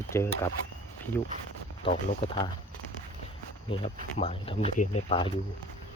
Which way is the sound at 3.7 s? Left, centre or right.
Centre.